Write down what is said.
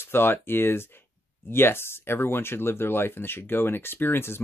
Thought is, yes, everyone should live their life and they should go and experience as